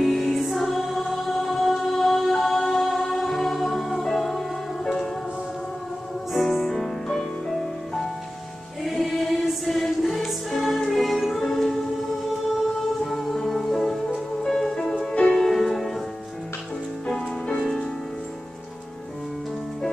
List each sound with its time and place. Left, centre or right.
0.0 s music: centre
6.3 s music: centre
8.8 s choir: centre
13.0 s music: centre
15.0 s music: left
15.3 s music: centre
17.1 s music: centre